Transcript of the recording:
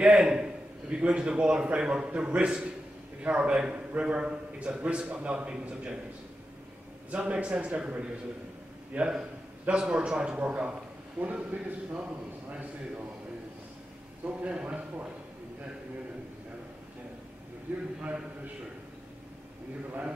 Again, if you go into the water framework, the risk, the Carraghbeg River, it's at risk of not meeting its objectives. Does that make sense to everybody? Is it? Yeah? That's what we're trying to work on. One of the biggest problems I see though is it's okay in Westport, you can get community together. Yeah. But if you have a private fishery and you have a land